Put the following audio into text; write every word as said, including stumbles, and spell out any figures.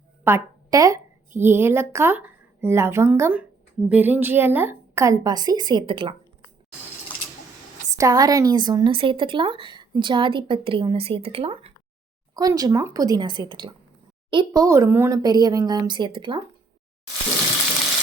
பட்டை, ஏலக்காய், லவங்கம், பிரிஞ்சி இலை, கல்பாசி சேர்த்துக்கலாம். ஸ்டார் அனீஸ் ஒன்று சேர்த்துக்கலாம். ஜாதி பத்திரி ஒன்று சேர்த்துக்கலாம். கொஞ்சமாக புதினா சேர்த்துக்கலாம். இப்போது ஒரு மூணு பெரிய வெங்காயம் சேர்த்துக்கலாம்.